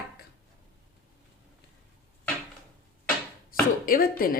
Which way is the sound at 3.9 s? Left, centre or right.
Left.